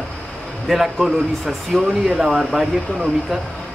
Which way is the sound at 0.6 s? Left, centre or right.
Centre.